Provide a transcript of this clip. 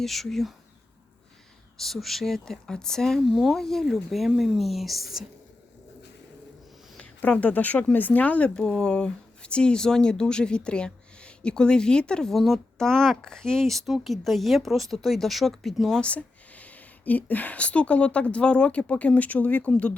Вішую сушити. А це моє любиме місце. Правда, дашок ми зняли, бо в цій зоні дуже вітри. І коли вітер, воно такий стукіт дає, просто той дашок підносить. І стукало так 2 роки, поки ми з чоловіком додумалися.